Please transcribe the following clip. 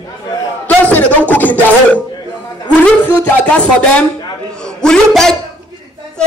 Don't say they don't cook in their home. Will you fill their gas for them? Will you buy?